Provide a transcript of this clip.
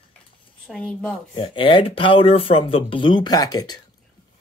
So I need both. Yeah, add powder from the blue packet.